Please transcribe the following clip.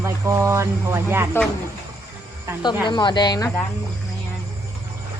ไว้ก่อน เพราะว่าย่าน ต้ม ต้มในหม้อแดงเนาะ กระด้างแม่น